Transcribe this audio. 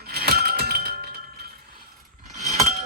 (no speech)